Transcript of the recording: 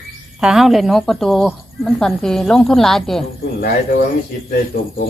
ถ้าเฮาเล่นหกประตู มันฝันสิลงทุนหลายเด้ ลงทุนหลายแต่ว่ามีสิทธิ์ได้ตรงๆ